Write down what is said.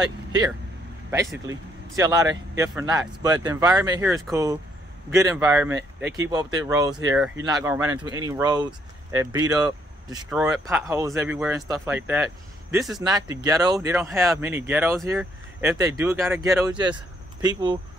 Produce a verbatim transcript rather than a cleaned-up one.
Like here, basically. See a lot of if or nots, but the environment here is cool. Good environment. They keep up with their roads here. You're not gonna run into any roads that beat up, destroyed, potholes everywhere and stuff like that. This is not the ghetto. They don't have many ghettos here. If they do got a ghetto, it's just people.